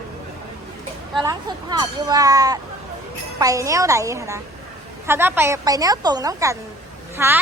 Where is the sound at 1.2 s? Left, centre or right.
Centre.